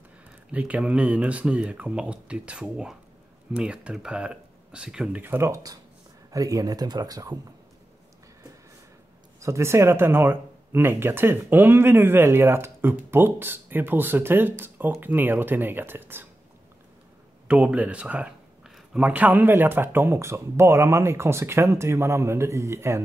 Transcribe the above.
Lika med minus 9,82 meter per sekund i kvadrat. Här är enheten för acceleration. Så att vi ser att den har negativ. Om vi nu väljer att uppåt är positivt och neråt är negativt. Då blir det så här. Men man kan välja tvärtom också. Bara man är konsekvent i hur man använder I, N.